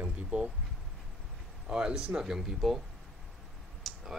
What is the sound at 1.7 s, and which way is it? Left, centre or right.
Speech, centre.